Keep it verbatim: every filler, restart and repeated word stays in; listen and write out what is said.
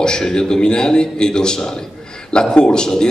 Gli addominali e i dorsali. La corsa.